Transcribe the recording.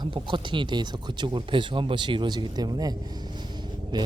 한번 커팅이 돼 있어 그쪽으로 배수가 한 번씩 이루어지기 때문에. 네.